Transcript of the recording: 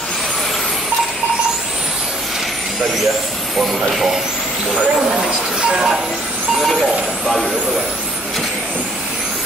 唔得意嘅，我冇睇錯，冇睇錯。點解啲狼人帶樣嘅喂？